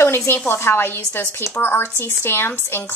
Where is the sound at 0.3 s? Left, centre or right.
Left.